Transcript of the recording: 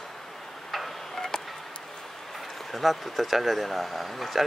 저 놔뒀다 잘라야 되나? 그냥.